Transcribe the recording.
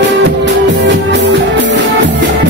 (no speech)